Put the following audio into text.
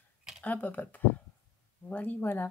Hop, hop, hop. Voilà, voilà.